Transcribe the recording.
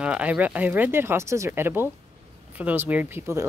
I read that hostas are edible for those weird people that